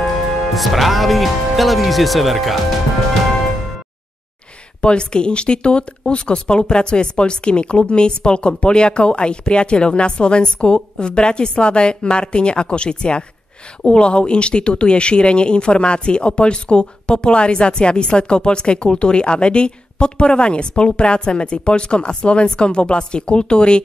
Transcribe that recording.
Správy televízie Severka. Poľský inštitút úzko spolupracuje s poľskými klubmi, Spolkom Poliakov a ich priateľov na Slovensku, v Bratislave, Martine a Košiciach. Úlohou inštitútu je šírenie informácií o Poľsku, popularizácia výsledkov poľskej kultúry a vedy, podporovanie spolupráce medzi Poľskom a Slovenskom v oblasti kultúry.